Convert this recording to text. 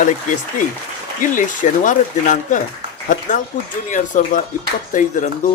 ಕೇಸ್ತಿ ಇಲ್ಲಿ ಶನಿವಾರ ದಿನಾಂಕ 14 ಜೂನ್ 2025ರಂದು.